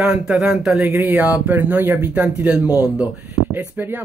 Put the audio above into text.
Tanta tanta allegria per noi abitanti del mondo e speriamo.